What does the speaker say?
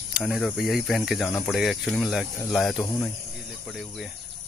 नहीं तो यही पहन के जाना पड़ेगा। एक्चुअली मैं लाया तो हूँ नहीं, ये ले पड़े हुए हैं।